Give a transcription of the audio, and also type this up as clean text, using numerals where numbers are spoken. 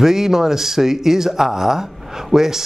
V minus C is R, where